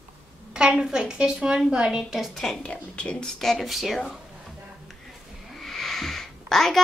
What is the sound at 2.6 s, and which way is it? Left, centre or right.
Speech, left.